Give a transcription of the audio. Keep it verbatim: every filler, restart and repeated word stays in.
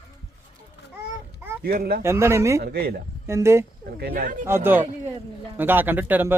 ഈ വരില്ല. എന്താണ് എമ്മി? അനക്കയില്ല. എന്ത്? അതോ കാക്കണ്ട് ഇട്ടരം.